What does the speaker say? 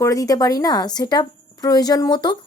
করে দিতে পারি না, সেটা প্রয়োজন মতো।